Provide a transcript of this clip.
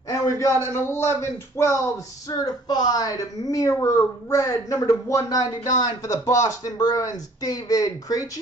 And we've got an 11-12 certified mirror red, number to 199 for the Boston Bruins, David Krejci.